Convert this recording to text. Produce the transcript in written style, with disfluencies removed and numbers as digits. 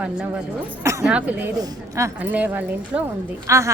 అన్నవరు నాకు లేదు, అన్నయ్య వాళ్ళ ఇంట్లో ఉంది. ఆహా.